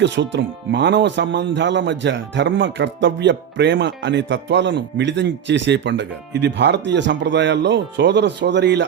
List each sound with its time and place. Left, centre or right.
0.0 s speech: right